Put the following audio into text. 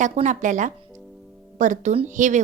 टाकून आपल्याला परतून हे.